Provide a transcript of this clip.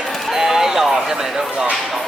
เอ้ยยอมใช่ไหมต้องยอม